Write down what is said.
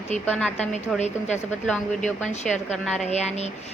ती पण आता मी थोडी तुमच्यासोबत लाँग व्हिडिओ पण शेअर करणार आहे आणि.